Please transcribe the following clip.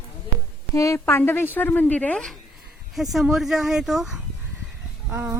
हे पांडवेश्वर मंदिर आहे. हे समोर जे आहे तो.